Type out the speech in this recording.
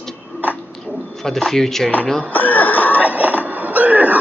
For the future, you know.